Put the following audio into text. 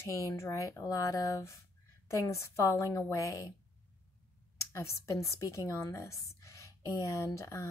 Change, right? A lot of things falling away. I've been speaking on this, and